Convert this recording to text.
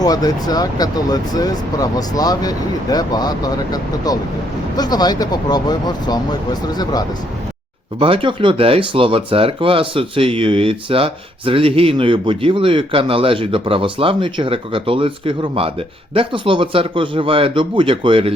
Сходиться католицизм, православ'я і де багато греко-католиків. Тож давайте попробуємо в цьому якось розібратися. В багатьох людей слово "церква" асоціюється з релігійною будівлею, яка належить до православної чи греко-католицької громади. Дехто слово "церква" вживає до будь-якої.